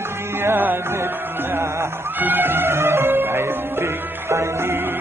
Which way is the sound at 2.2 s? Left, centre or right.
Right.